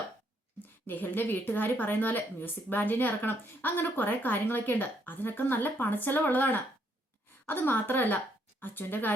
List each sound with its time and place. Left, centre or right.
0.6 s speech: left